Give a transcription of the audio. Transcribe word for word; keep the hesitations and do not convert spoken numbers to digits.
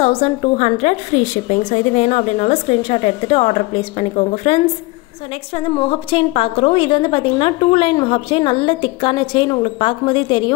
Thousand two hundred free shipping. So இது வேணும் அப்படின்னாலும் ஸ்க்ரீன்ஷாட் எடுத்துகிட்டு ஆர்டர் ப்ளேஸ் பண்ணிக்கோங்க friends. So next வந்து மொஹப் செயின் பார்க்குறோம். இது வந்து பார்த்திங்கன்னா டூ லைன் மொஹப் செயின், நல்ல திக்கான செயின், உங்களுக்கு பார்க்கும்போதே தெரியும்.